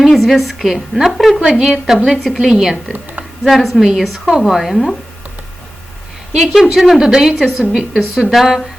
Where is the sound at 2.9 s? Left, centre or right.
Right.